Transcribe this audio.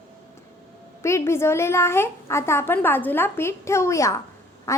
पीठ भिजवलेलं आहे. आता आपण बाजूला पीठ ठेवूया.